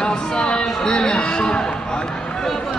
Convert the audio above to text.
Бросаем. Время.